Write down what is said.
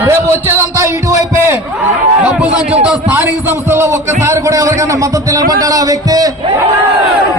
రేపు వచ్చేదంతా ఇటువైపే. డబ్బు సంచులతో స్థానిక సంస్థల్లో ఒక్కసారి కూడా ఎవరికైనా మద్దతు నిలబడ్డాడా ఆ వ్యక్తి?